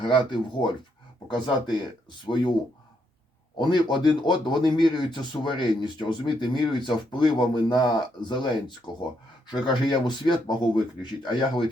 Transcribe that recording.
Грати в гольф, показати свою. Вони один одному, вони міряються суверенністю, розумієте, міряються впливами на Зеленського. Що я каже, я йому світ можу виключити, а я, говорить,